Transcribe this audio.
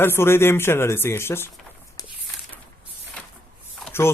Her soruya değinmişler neredeyse gençler. Çoğu